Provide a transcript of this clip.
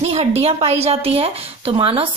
हड्डियां पाई जाती है? तो मानव।